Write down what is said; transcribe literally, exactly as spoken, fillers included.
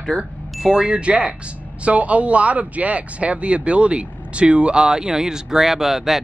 For your jacks. So a lot of jacks have the ability to, uh, you know, you just grab a, that